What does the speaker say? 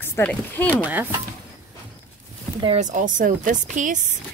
That it came with. There is also this piece.